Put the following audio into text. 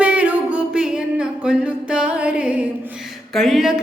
ಗೋಪಿಯನ್ನ ಕೊಲ್ಲುತ್ತಾರೆ. ಕಳ್ಳ.